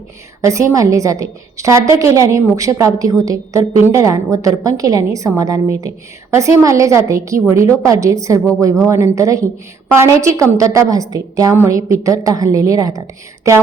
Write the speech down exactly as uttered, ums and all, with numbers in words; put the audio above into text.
असे मानले जाते. श्राद्ध केल्याने मोक्षप्राप्ती होते, तर पिंडदान व तर्पण केल्याने समाधान मिळते. असे मानले जाते की वडिलोपार्जित सर्व वैभवानंतरही पाण्याची कमतरता भासते, त्यामुळे पितर तहानलेले राहतात. त्या.